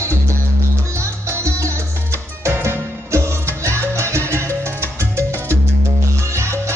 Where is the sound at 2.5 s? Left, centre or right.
Right.